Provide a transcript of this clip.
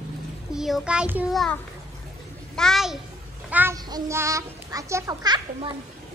Nhiều cây chưa? Đây, đây nhà ở trên phòng khách của mình.